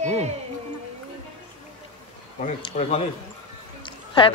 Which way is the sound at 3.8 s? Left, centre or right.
Centre.